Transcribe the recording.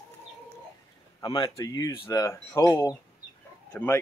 I'm going to have to use the hull to make